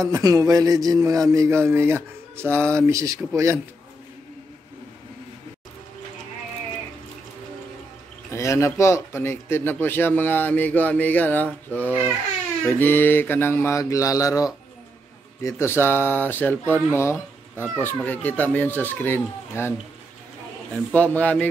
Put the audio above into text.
Ng Mobile Legend, mga amigo, amiga. Sa misis ko po yan. Ayan na po, connected na po siya, mga amigo, amiga, no? So, pwede ka nang maglalaro dito sa cellphone mo. Tapos makikita mo yun sa screen. Yan. Yan po, mga amigo.